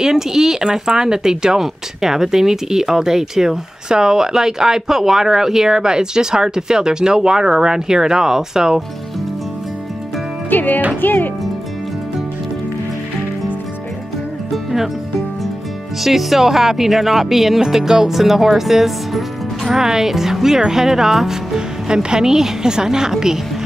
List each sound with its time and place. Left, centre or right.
0.0 s speech: centre
10.5 s speech: left
14.5 s music: centre
16.0 s speech: centre